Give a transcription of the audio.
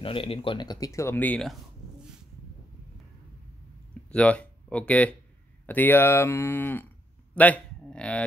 Nó lại liên quan đến cả kích thước âm ly nữa. Rồi, ok. Thì đây.